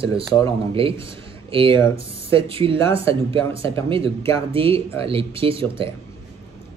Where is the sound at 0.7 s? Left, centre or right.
Right.